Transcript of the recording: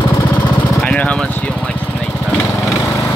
I know how much you don't like snakes.